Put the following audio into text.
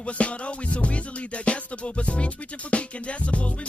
It's not always so easily digestible, but speech reaching for peak and decibels.